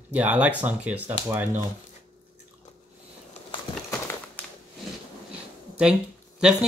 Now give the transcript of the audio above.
Yeah, I like Sunkist, that's why I know. Definitely.